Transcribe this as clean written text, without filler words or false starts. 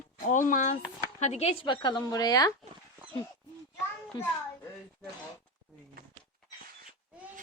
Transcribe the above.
Olmaz. Hadi geç bakalım buraya. Özlem.